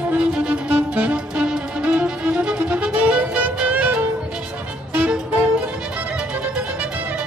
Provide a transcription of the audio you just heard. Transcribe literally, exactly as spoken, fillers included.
(no speech)